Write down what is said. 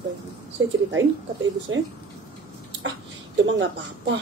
Saya ceritain, kata ibu saya, ah itu mah nggak apa-apa.